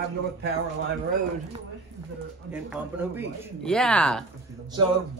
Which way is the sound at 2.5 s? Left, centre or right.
Centre.